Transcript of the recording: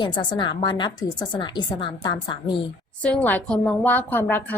ยนศาสนามานับถือศาสนาอิสลามตามสามี ซึ่งหลายคนมองว่าความรักครั้ง